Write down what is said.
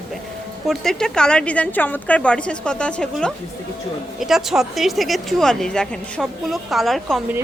প্রত্যেকটা colour design চমৎকার। Body size কত আছে এগুলো? এটা 36 থেকে 44। দেখেন সবগুলো কালার কম্বিনেশন।